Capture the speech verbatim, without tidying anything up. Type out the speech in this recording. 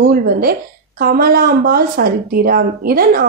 நூல் வந்து கமலாம்பாள் சரித்திரம். இதன்.